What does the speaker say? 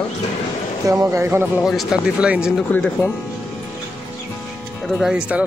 এতিয়া মই গাড়ীখন আপোনালোকক ষ্টাৰ্ট দি পেলাই ইঞ্জিনটো খুলি দেখুৱাম। এইটো গাড়ী ষ্টাৰ্টত।